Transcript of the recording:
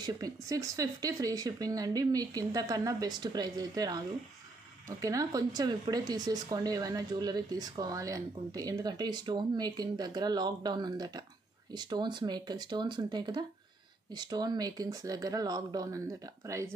Shipping 650 free shipping అండి. మీకు ఇంతకన్నా బెస్ట్ ప్రైస్ అయితే రాదు, ఓకేనా? కొంచెం ఇప్పుడే తీసేసుకోండి ఏమైనా జ్యువెలరీ తీసుకోవాలి అనుకుంటే, ఎందుకంటే ఈ స్టోన్ మేకింగ్ దగ్గర లాక్డౌన్ ఉందట. ఈ స్టోన్స్ ఉంటాయి కదా, ఈ స్టోన్ మేకింగ్స్ దగ్గర లాక్డౌన్ ఉందట. ప్రైస్.